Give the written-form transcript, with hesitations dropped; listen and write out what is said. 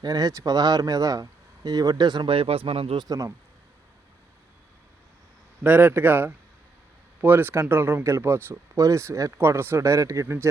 NH 16 మీద ఈ Vaddeswaram bypass మనం చూస్తున్నాం. డైరెక్ట్గా పోలీస్ కంట్రోల్ రూమ్కి వెళ్ళిపోవచ్చు. Police head quarters డైరెక్ట్గా ఇటు నుంచి.